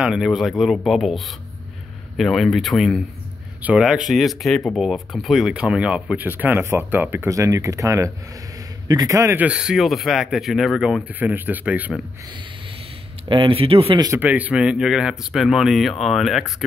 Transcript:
And there was like little bubbles, you know, in between. So it actually is capable of completely coming up, which is kind of fucked up, because then you could kind of just seal the fact that you're never going to finish this basement. And if you do finish the basement, you're going to have to spend money on